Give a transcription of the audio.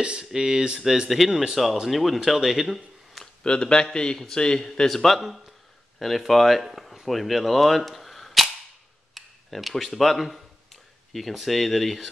This is, there's the hidden missiles, and you wouldn't tell they're hidden, but at the back there you can see there's a button, and if I put him down the line and push the button, you can see that he